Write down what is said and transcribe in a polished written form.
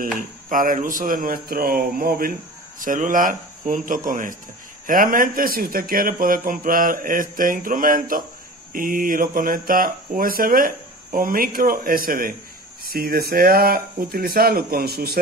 Para el uso de nuestro móvil celular junto con este. Realmente, si usted quiere, puede comprar este instrumento y lo conecta USB o micro SD. Si desea utilizarlo con su